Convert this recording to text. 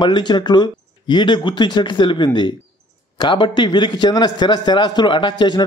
మళ్లించినట్లు ED గుర్తించినట్లు తెలిపింది. కాబట్టి వీరికి చెందిన స్థిర స్థిరాస్తులు అటాచ్ చేసినట్లు.